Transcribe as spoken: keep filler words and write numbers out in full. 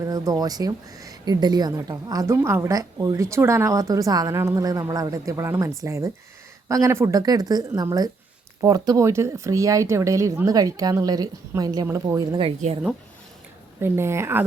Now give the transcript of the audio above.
ദോശയും ഇഡ്ഡലിയുമാണ് കേട്ടോ. അതും അവിടെ ഒഴിച്ചുകൂടാനാവാത്തൊരു സാധനമാണെന്നുള്ളത് നമ്മൾ അവിടെ എത്തിയപ്പോഴാണ് മനസ്സിലായത്. അപ്പോൾ അങ്ങനെ ഫുഡൊക്കെ എടുത്ത് നമ്മൾ പുറത്ത് പോയിട്ട് ഫ്രീ ആയിട്ട് എവിടെയെങ്കിലും ഇരുന്ന് കഴിക്കാമെന്നുള്ളൊരു മൈൻഡിൽ നമ്മൾ പോയിരുന്ന് കഴിക്കുകയായിരുന്നു. പിന്നെ അത്.